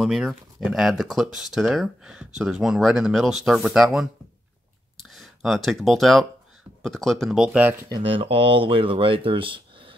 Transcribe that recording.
And add the clips to there. So there's one right in the middle. Start with that one. Take the bolt out, put the clip in the bolt back, and then all the way to the right, there's